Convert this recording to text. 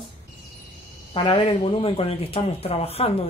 Para ver el volumen con el que estamos trabajando.